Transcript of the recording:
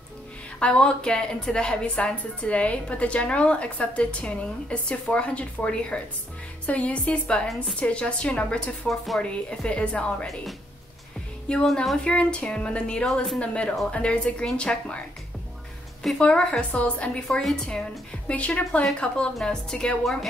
I won't get into the heavy sciences today, but the general accepted tuning is to 440 Hz, so use these buttons to adjust your number to 440 if it isn't already. You will know if you're in tune when the needle is in the middle and there is a green check mark. Before rehearsals and before you tune, make sure to play a couple of notes to get warm